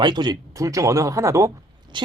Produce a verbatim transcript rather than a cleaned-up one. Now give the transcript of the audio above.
Mitosis 둘 중 어느 하나도.